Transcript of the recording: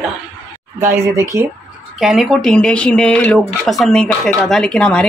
Guys ये देखिए, कहने को टींडे शींडे लोग पसंद नहीं करते ज़्यादा, लेकिन हमारे।